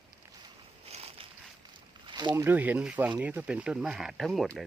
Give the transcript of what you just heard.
มุมที่เห็นฝั่งนี้ก็เป็นต้นมหาดทั้งหมดเลย